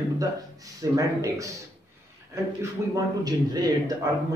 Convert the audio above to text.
The semantics. And if we want to generate the argument